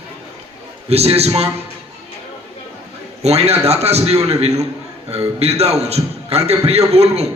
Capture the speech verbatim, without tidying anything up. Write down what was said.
વિશેષમાં હું અહીંના દાતાશ્રીઓને વિનું બિરદાવું છું, કારણ કે પ્રિય બોલવું.